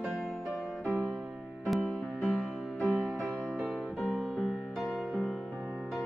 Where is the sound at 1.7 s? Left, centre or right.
Left.